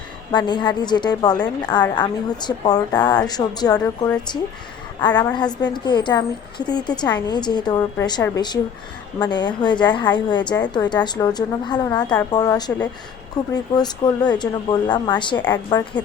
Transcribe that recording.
বা নেহারি যেটাই বলেন। আর আমি হচ্ছে পরোটা আর সবজি অর্ডার করেছি। আর আমার হাজব্যান্ডকে এটা আমি খেতে দিতে চাইনি, যেহেতু ওর প্রেশার বেশি মানে হয়ে যায়, হাই হয়ে যায়, তো এটা আসলে ওর জন্য ভালো না। তারপরও আসলে খুব রিকোয়েস্ট করলো, এর জন্য বললাম মাসে একবার খেতে।